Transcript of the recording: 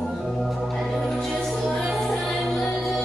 I knew just what I would do.